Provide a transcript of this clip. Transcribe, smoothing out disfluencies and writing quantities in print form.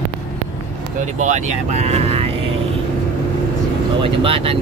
Tuh di bawah dia, bye. Bawah jembatan.